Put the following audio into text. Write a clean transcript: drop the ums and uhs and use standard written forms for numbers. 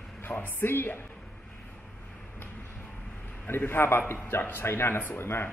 ถอดเสื้อ อันนี้เป็นผ้าบาติกจากไชน่านะสวยมาก